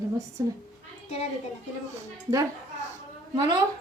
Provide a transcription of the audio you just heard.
बस, चला. त्याला दे, त्याला, त्याला भूक लागली. धर म्हणू.